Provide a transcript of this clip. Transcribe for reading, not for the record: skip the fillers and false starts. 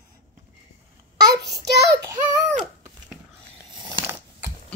I'm stuck, help!